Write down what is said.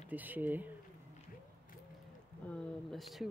This year. There's two.